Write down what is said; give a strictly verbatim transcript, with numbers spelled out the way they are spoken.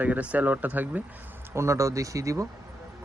এটা সালোয়ারটা থাকবে, ওড়নাটাও দেখিয়ে দিব।